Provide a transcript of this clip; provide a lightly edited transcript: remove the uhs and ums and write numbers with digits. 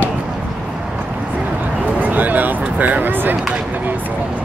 I know, I'm preparing myself.